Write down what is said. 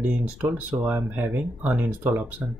Installed, so I am having uninstall option.